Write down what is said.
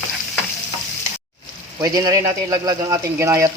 Pwede na rin natin ilaglag ang ating ginayat.